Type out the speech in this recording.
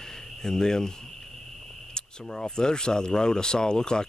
And then somewhere off the other side of the road, I saw looked like